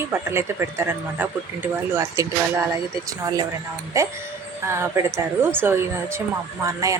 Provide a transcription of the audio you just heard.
బట్టలు అయితే పెడతారనమాట. పుట్టింటి వాళ్ళు, అత్తింటి వాళ్ళు, అలాగే తెచ్చిన వాళ్ళు ఎవరైనా ఉంటే పెడతారు. సో ఈయన వచ్చి మా అన్నయ్య.